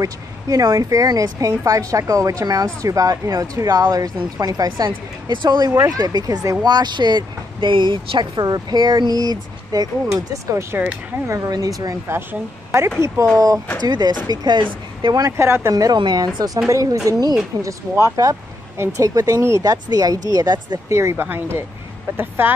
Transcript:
Which, you know, in fairness, paying 5 shekel, which amounts to about, you know, $2.25, it's totally worth it because they wash it, they check for repair needs, they, ooh, disco shirt. I remember when these were in fashion. Why do people do this? Because they want to cut out the middleman, so somebody who's in need can just walk up and take what they need. That's the idea, that's the theory behind it. But the fact